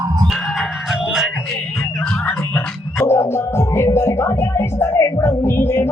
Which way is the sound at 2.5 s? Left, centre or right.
Left.